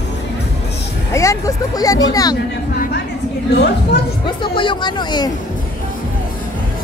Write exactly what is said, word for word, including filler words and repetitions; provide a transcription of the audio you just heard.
Ayan, gusto ko yan, Inang. Gusto ko yung ano eh.